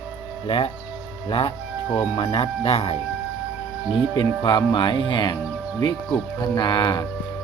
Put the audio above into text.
และ ละโทมนัสได้ นี้เป็นความหมายแห่งวิกุปนา